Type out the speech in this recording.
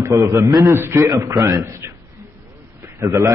Of the ministry of Christ as the light.